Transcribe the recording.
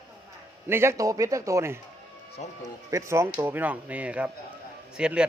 นี่จักโต เป็ดจักโตนี่ สองตัว เป็ดสองตัวพี่น้อง นี่ครับ เศษเลือด